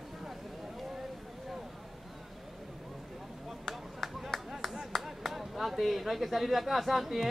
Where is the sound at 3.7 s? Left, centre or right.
Centre.